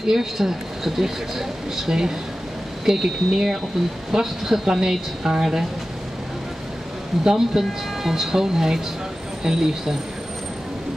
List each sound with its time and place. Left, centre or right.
0.0 s speech: centre
7.2 s speech: centre